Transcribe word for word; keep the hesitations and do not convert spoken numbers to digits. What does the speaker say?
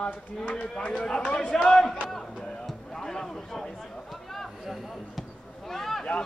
Absichern! Ja, ja. Ja.